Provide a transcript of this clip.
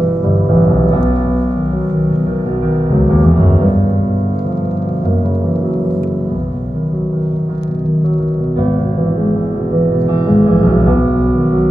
(no speech)